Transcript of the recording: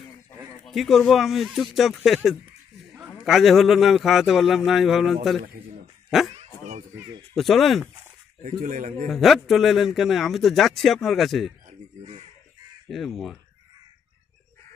কি করব আমি চুপচাপ, কাজে হলো না, আমি খাওয়াতে পারলাম না। আমি ভাবলাম তাহলে হ্যাঁ তো চলেন। হ্যাঁ চলে এলেন কেন? আমি তো যাচ্ছি আপনার কাছে। এ মা।